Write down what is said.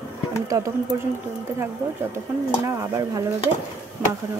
আমি ততক্ষণ পর্যন্ত তুলতে থাকবো যতক্ষণ না আবার ভালোভাবে মাখানো।